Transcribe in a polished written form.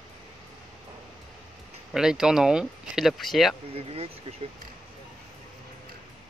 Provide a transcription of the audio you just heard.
Voilà, il tourne en rond, il fait de la poussière. Des donuts, ce que je fais.